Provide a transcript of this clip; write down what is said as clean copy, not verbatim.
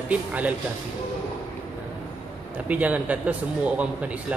'Alal kafir. Tapi jangan kata semua orang bukan Islam.